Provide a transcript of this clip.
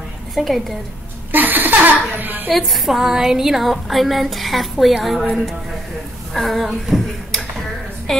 I think I did. It's fine, you know, I meant Heffley Island.